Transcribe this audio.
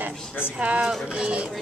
Tau.